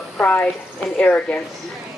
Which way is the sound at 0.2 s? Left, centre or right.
Left.